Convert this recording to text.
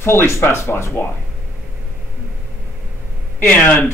Fully specifies why. And